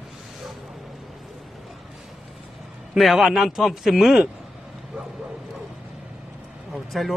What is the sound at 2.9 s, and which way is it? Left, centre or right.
A man's voice, centre.